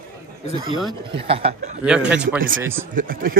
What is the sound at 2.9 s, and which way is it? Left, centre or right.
Speech, right.